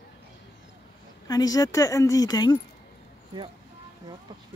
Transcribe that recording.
En die zitte in die ding. Jao, jao,